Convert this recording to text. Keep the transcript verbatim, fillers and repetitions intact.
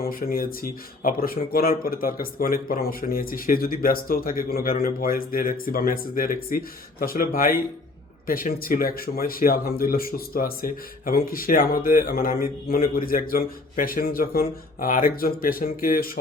পরামর্শ নিয়েছি, অপারেশন করার পরে তার কাছ থেকে অনেক পরামর্শ নিয়েছি। সে যদি ব্যস্তও থাকে কোনো কারণে, ভয়েস দিয়ে রাখছি বা মেসেজ দিয়ে রাখছি। তো আসলে ভাই পেশেন্ট ছিল এক সময়, সে আলহামদুলিল্লাহ সুস্থ আছে। এবং কি সে আমাদের, মানে আমি মনে করি যে একজন পেশেন্ট যখন আরেকজন পেশেন্টকে।